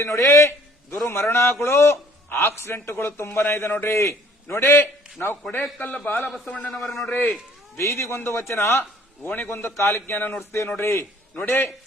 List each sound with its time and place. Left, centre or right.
0.0 s a man's voice: left
4.4 s a man's voice: left
5.2 s a man's voice: left
6.4 s a man's voice: left
6.7 s a man's voice: centre
7.1 s a man's voice: left
7.8 s a man's voice: left
8.1 s a man's voice: left
8.8 s a man's voice: left
9.5 s a man's voice: left
9.7 s a man's voice: left
10.2 s a man's voice: left
10.8 s a man's voice: left